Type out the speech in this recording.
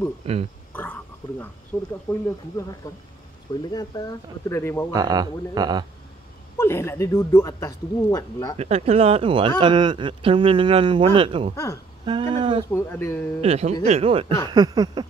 Krak, aku dengar. So dekat spoiler aku belah belakang. Spoiler kan atas, lepas tu dah ada yang bawah kat bonet kan. Boleh lah dia duduk atas tu, muat pula. Dekat celah tu, antara cermin dengan bonet tu. Ha. Kan aku spoiler ada Eh, sempit kot. Ha.